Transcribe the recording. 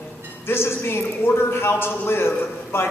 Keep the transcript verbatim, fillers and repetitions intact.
This is being ordered how to live by